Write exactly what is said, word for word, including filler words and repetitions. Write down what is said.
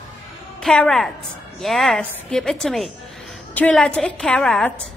Carrot. Yes, give it to me. Do you like to eat carrot?